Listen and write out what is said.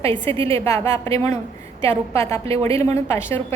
पैसे दिले बाबा आपले म्हणून, त्या रूपात आपले वडील म्हणून 500 रुपये.